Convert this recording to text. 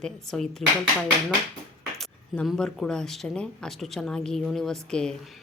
So ಈ 555 ಅನ್ನೋ number ಕೂಡ ಅಷ್ಟೇ, ಅಷ್ಟು ಚೆನ್ನಾಗಿ ಯೂನಿವರ್ಸ್ಗೆ.